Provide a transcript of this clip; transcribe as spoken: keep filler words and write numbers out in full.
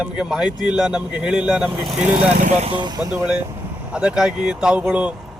ನಮಗೆ ಮಾಹಿತಿ ಇಲ್ಲ, ನಮಗೆ ಹೇಳಿಲ್ಲ, ನಮಗೆ ಕೇಳಿಲ್ಲ ಅನ್ನಬಾರ್ದು ಬಂಧುಗಳೇ. ಅದಕ್ಕಾಗಿ ತಾವುಗಳು.